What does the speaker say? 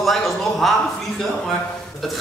Gelijk alsnog haren vliegen, maar het